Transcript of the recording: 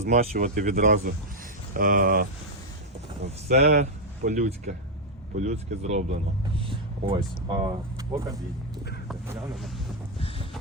Змащувати відразу. Все по-людськи. По-людськи зроблено. Ось, а по кабіні. Глянемо.